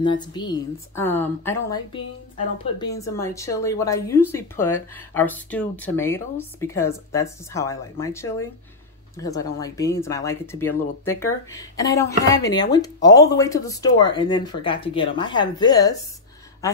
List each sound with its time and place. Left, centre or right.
0.0 s a woman's voice: centre